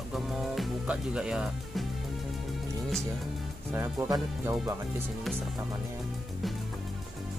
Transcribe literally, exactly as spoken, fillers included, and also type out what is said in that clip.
Gue mau buka juga ya ini sih ya, soalnya gue kan jauh banget di sini guys rekamannya ya.